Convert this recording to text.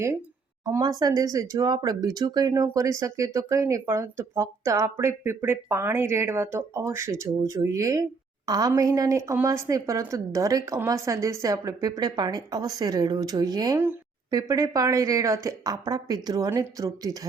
અમાસના દિવસે જો આપણે બીજું કંઈ ન કરી શકીએ તો કંઈ નહીં, પરંતુ ફક્ત આપણે પીપળે પાણી રેડવા તો અવશ્ય જવું જોઈએ. આ મહિનાની અમાસ નહીં, પરંતુ દરેક અમાસના દિવસે આપણે પીપળે પાણી અવશ્ય રેડવું જોઈએ. પીપળે પાણી રેડવાથી આપણા પિતૃઓની તૃપ્તિ થાય.